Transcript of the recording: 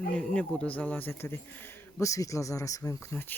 Не буду залазити туди, бо світло зараз вимкнуть.